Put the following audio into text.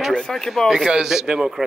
Because